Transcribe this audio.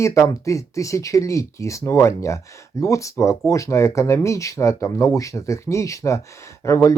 Там тисячоліття існування людства, кожна економічна, там, научно-технічна революція.